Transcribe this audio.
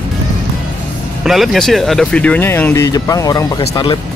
Pernah lihat nggak sih ada videonya yang di Jepang orang pakai Starlet?